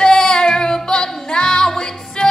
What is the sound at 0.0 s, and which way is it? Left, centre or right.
Music, centre.